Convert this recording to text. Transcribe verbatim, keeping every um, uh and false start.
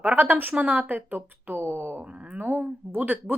Апаратом шманати, тобто, ну, буде,